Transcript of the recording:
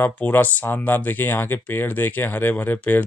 पूरा शानदार देखिए यहाँ के पेड़ देखे, हरे भरे पेड़।